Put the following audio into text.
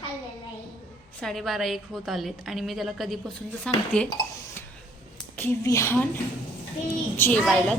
12:30, 1 होत आलेत आणि मी त्याला कधीपासून सांगते की विहान, जेवायला.